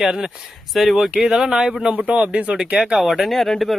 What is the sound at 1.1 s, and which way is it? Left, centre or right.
Speech, centre.